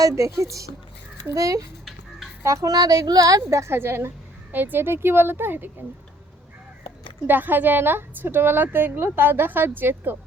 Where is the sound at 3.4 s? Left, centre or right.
Right.